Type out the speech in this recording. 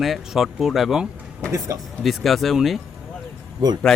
Shot put এবং ডিসকাসে উনি gold.